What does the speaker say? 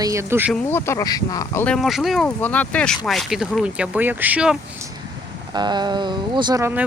Є дуже моторошна, але, можливо, вона теж має підґрунтя, бо якщо озеро не